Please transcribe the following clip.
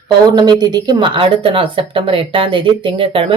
பௌர்ணமி திதிக்கு அடுத்த நாள் செப்டம்பர் 8ஆம் தேதி திங்கட்கிழமை.